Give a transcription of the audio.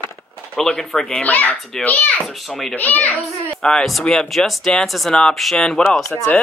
We're looking for a game right now to do. There's so many different games. All right, so we have Just Dance as an option. What else? That's it?